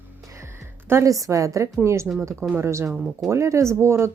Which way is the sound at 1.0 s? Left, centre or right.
Right.